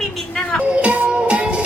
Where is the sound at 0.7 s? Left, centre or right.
Right.